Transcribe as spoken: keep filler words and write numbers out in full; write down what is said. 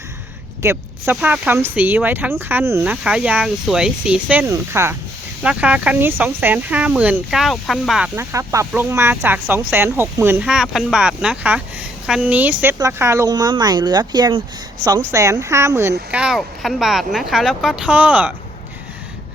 เก็บสภาพทำสีไว้ทั้งคันนะคะ ยางสวยสีเส้นค่ะ ราคาคันนี้ สองแสนห้าหมื่นเก้าพัน บาทนะคะ ปรับลงมาจาก สองแสนหกหมื่นห้าพัน บาทนะคะ คันนี้เซ็ตราคาลงมาใหม่เหลือเพียง สองแสนห้าหมื่นเก้าพัน บาทนะคะ แล้วก็ท่อ